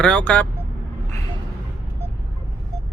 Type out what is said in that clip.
แล้วครับ